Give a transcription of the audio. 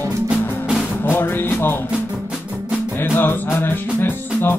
For evil in those hellish mists of